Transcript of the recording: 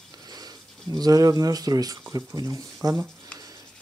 Зарядное устройство, как я понял. Ладно.